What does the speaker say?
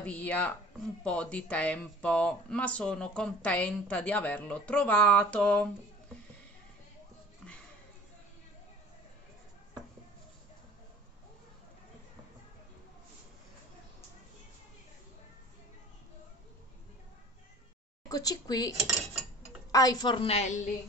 Via un po' di tempo, ma sono contenta di averlo trovato. Eccoci qui ai fornelli.